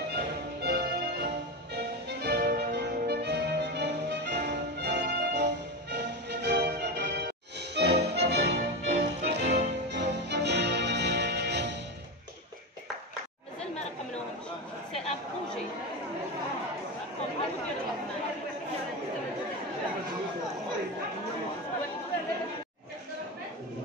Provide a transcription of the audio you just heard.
مازال ما رقمناهمش، c'est un projet.